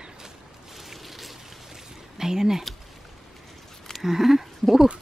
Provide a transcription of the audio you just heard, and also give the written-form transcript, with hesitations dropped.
Đây nữa nè.